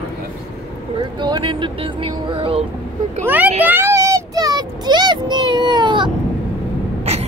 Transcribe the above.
We're going into Disney World. We're going to Disney World.